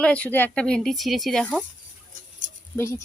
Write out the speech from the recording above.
শুধু একটা ভেন্ডি ছিঁড়েছি দেখো, বেশি।